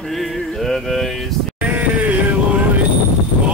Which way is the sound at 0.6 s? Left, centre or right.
Centre.